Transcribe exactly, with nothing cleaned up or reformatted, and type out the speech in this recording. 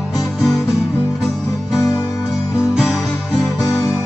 (no speech)